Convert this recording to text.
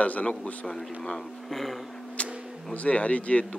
Ndaza no kugusobanurira impamvu. Muzehe, hari igihe.